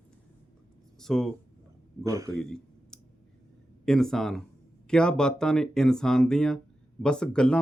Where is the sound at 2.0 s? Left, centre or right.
Centre.